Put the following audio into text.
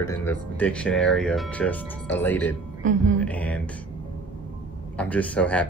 In the dictionary of just elated. And I'm just so happy.